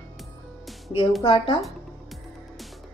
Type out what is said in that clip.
गेहूं का आटा।